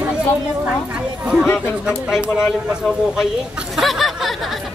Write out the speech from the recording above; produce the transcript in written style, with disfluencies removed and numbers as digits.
Ang aking kantay malalim pa sa mukhay eh.